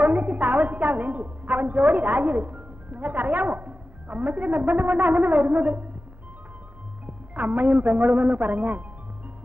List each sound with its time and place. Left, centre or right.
0.0 s a woman's voice: right
7.1 s speech: right